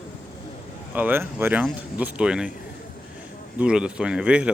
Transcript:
Але варіант достойний. Дуже достойний вигляд.